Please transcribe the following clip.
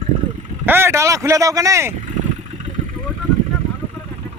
এই ডালা খুলে দাও কেন?